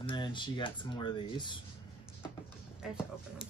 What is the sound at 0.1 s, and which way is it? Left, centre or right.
Speech, centre.